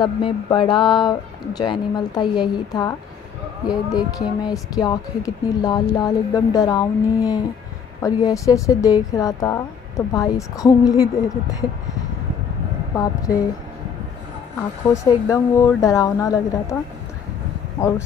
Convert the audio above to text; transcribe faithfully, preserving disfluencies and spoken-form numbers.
सब में बड़ा जो एनिमल था यही था। ये देखिए, मैं इसकी आंखें कितनी लाल लाल एकदम डरावनी है और ये ऐसे ऐसे देख रहा था, तो भाई इसको उंगली दे रहे थे। बाप रे, आंखों से एकदम वो डरावना लग रहा था। और।